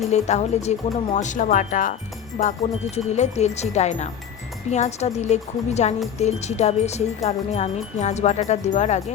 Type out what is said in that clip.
দিলে তাহলে যে কোনো মশলা বাটা বা কোনো কিছু দিলে তেল ছিটায় না। পেঁয়াজটা দিলে খুবই জানি তেল ছিটাবে, সেই কারণে আমি পেঁয়াজ বাটাটা দেওয়ার আগে।